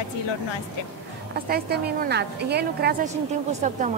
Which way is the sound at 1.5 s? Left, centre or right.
Right.